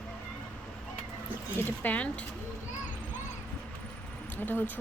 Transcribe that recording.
এটা প্যান্ট, এটা হচ্ছে।